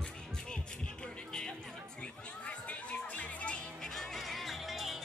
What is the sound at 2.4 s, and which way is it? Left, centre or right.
Music, centre.